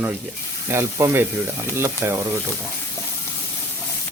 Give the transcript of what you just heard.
ഒഴിക്കുക. ഇനി അല്പം വേപ്പിലിടുക, നല്ല ഫ്ലേവർ കിട്ടും കേട്ടോ.